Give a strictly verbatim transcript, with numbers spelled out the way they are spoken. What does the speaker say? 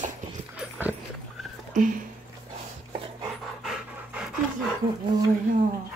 He's a good boy, huh?